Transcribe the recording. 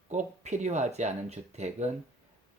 꼭 필요하지 않은 주택은